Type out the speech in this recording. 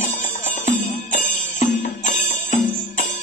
(no speech)